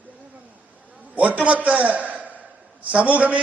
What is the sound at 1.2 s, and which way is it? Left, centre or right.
A man's voice, right.